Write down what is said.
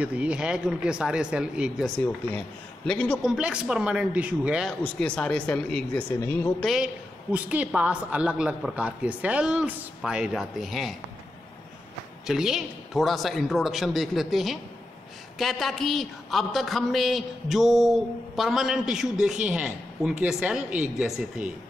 ये है कि उनके सारे सेल एक जैसे होते हैं, लेकिन जो complex permanent tissue है उसके सारे सेल एक जैसे नहीं होते, उसके पास अलग अलग प्रकार के सेल्स पाए जाते हैं। चलिए थोड़ा सा इंट्रोडक्शन देख लेते हैं। कहता कि अब तक हमने जो परमानेंट टिश्यू देखे हैं उनके सेल एक जैसे थे।